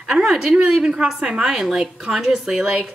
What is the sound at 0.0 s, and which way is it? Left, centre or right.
Speech, centre.